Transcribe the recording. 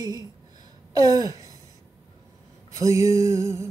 Earth for you.